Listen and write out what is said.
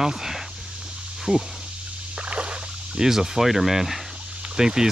Whew. He's a fighter, man. I think these